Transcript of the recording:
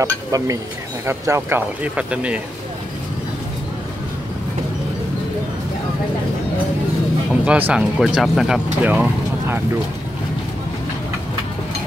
บะหมี่นะครับเจ้าเก่าที่ปัตตานี ผมก็สั่งก๋วยจั๊บนะครับเดี๋ยวมาทานดู